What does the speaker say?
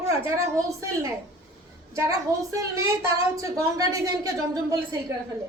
যারা হোলসেল নেয় তারা হচ্ছে গঙ্গা ডিজাইনকে জমজম বলে সেল করে ফেলে।